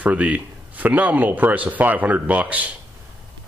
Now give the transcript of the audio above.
For the phenomenal price of 500 bucks.